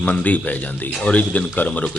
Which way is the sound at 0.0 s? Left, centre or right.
Left.